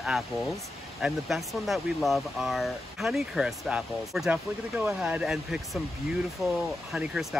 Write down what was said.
Apples, and the best one that we love are Honeycrisp apples. We're definitely gonna go ahead and pick some beautiful Honeycrisp.